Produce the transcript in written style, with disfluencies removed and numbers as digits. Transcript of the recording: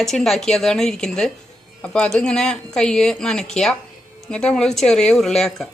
ഉണ്ടാക്കിയതാണ് ഇരിക്കുന്നത്. അപ്പോൾ അതിങ്ങനെ കൈ നനയ്ക്കുക. എന്നിട്ട് നമ്മളൊരു ചെറിയ ഉരുളയാക്കുക.